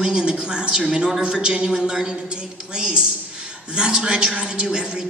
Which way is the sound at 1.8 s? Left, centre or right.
Centre.